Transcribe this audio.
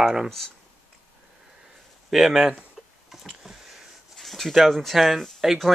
Bottoms. But yeah, man. 2010 eggplant.